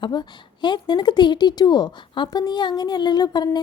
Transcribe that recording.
അപ്പോൾ നിനക്ക് 32ഓ? അപ്പോൾ നീ അങ്ങനെയല്ലല്ലോ പറഞ്ഞേ.